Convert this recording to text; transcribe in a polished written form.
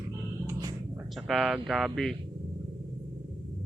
At saka gabi.